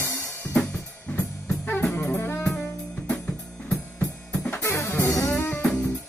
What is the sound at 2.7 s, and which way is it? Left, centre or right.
Music, centre.